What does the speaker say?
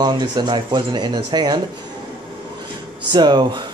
Long as the knife wasn't in his hand. So,